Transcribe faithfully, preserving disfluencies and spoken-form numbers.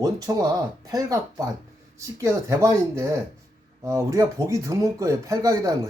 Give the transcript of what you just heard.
원청화 팔각반, 쉽게 해서 대반인데 어, 우리가 보기 드물 거예요. 팔각이라는 거.